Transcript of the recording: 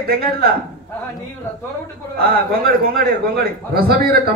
గొంగడి గొంగడి గొంగడి. రసవీర.